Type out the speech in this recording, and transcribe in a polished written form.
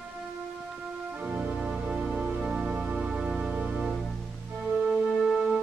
(no speech)